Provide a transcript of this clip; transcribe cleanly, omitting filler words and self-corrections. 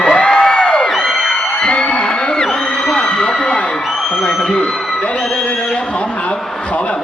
ใครถามแล้วรู้สึกว่ามันไม่ค่อยอรรถรสเท่าไหร่ ทำไมครับพี่ เดี๋ยวเดี๋ยวเดี๋ยวเดี๋ยวขอถามขอแบบ